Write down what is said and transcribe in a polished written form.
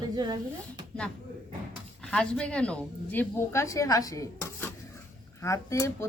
না, হাসবে কেন? যে বোকা সে হাসে। হাতে।